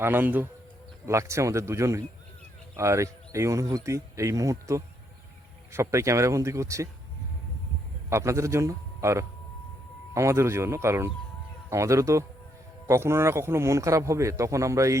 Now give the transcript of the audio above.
আনন্দ লাগছে আমাদের দুজনেরই। আর এই অনুভূতি, এই মুহূর্ত সবটাই ক্যামেরাবন্দি করছি আপনাদের জন্য আর আমাদেরও জন্য, কারণ আমাদেরও তো কখনো না কখনো মন খারাপ হবে, তখন আমরা এই।